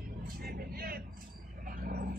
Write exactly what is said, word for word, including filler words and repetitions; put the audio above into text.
Seven, eight.